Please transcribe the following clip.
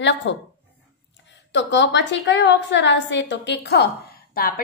લખો. તો ક પછી કયો અક્ષર આવશે? તો કે ખ. તો આપણે